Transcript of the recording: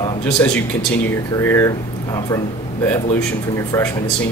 Just as you continue your career, from the evolution from your freshman to senior.